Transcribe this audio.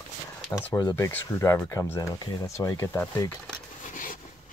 That's where the big screwdriver comes in, okay? That's why you get that big.